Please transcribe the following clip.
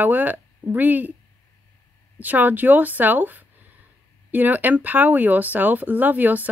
Recharge yourself, you know, empower yourself, love yourself.